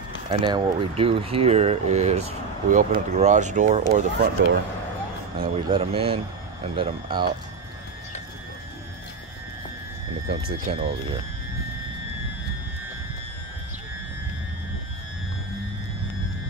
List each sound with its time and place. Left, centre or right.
0.3 s speech: right
5.4 s speech: right
10.2 s speech: right